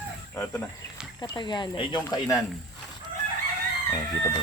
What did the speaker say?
Ah, ito na. Katagalan. Ayun yung kainan. Ah, kita ba?